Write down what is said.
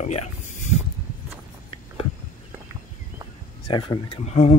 Yeah. Excited for him to come home.